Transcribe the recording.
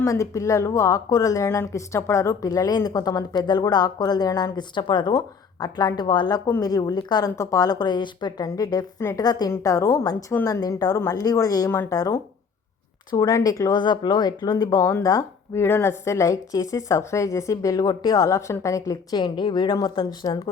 మంది పిల్లలు ఆకుకూరలు తినడానికి ఇష్టపడరు. పిల్లలే కొంతమంది పెద్దలు కూడా ఆకుకూరలు తినడానికి ఇష్టపడరు. అట్లాంటి వాళ్ళకు మీరు ఈ ఉల్లికారంతో పాలకూర చేసి పెట్టండి, డెఫినెట్గా తింటారు, మంచిగా ఉందని తింటారు, మళ్ళీ కూడా చేయమంటారు. చూడండి క్లోజప్లో ఎట్లుంది, బాగుందా? వీడియో నచ్చితే లైక్ చేసి సబ్స్క్రైబ్ చేసి బెల్ కొట్టి ఆల్ ఆప్షన్ పైన క్లిక్ చేయండి. వీడియో మొత్తం చూసినందుకు.